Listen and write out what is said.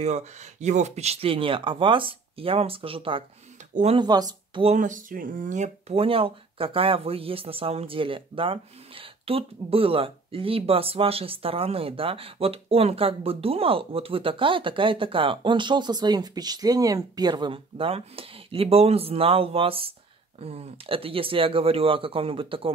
Его впечатление о вас. Я вам скажу так, он вас полностью не понял, какая вы есть на самом деле, да. Тут было либо с вашей стороны, да, вот он как бы думал, вот вы такая, такая, такая. Он шел со своим впечатлением первым, да, либо он знал вас, это если я говорю о каком-нибудь таком.